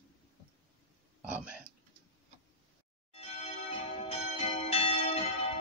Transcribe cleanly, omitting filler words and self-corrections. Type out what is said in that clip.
Amen.